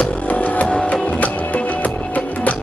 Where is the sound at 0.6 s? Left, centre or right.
Centre.